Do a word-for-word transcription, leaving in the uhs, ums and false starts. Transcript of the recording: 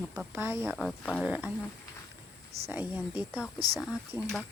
Papaya or for ano. So ayan, dito ako sa aking back.